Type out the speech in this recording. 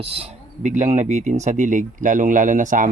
Biglang nabitin sa dilig, lalong lalo na sa